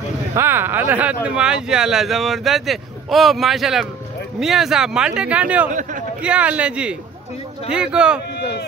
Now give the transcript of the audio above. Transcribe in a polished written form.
हाँ अल्लाह माशाअल्लाह जबरदस्त है। ओ माशाअल्लाह मियाँ साहब माल्टे खाने हो, क्या हाल है जी? ठीक हो?